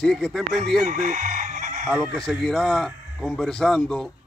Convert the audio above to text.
Así que estén pendientes a lo que seguirá conversando.